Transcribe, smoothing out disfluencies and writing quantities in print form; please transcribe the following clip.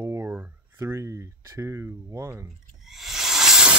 4, 3, 2, 1.